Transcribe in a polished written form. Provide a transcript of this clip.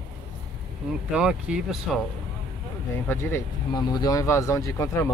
Então aqui, pessoal, vem pra direita. Manu deu uma invasão de contramão.